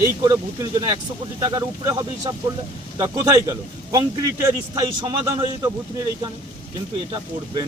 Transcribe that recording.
এই করে ভূতনির জন্য 100 কোটি টাকার উপরে হবে হিসাব করলে, তা কোথায় গেল? কংক্রিটের স্থায়ী সমাধান হয়ে যেত ভূতনির এইখানে, কিন্তু এটা করবেন।